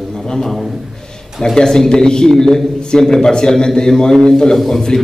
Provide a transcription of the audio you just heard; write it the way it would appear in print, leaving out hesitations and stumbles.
Marramao, ¿no? La que hace inteligible, siempre parcialmente y en movimiento, los conflictos.